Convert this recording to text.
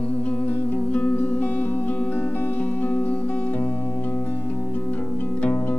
(no speech)